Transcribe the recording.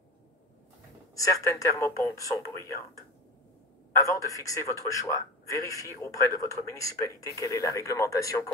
Certaines thermopompes sont bruyantes. Avant de fixer votre choix, vérifiez auprès de votre municipalité quelle est la réglementation.